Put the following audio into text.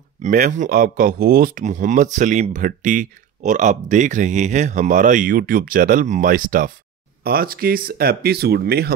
मैं हूं आपका होस्ट मोहम्मद सलीम भट्टी और आप देख रहे हैं हमारा YouTube channel my stuff. आज के इस एपिसोड में हम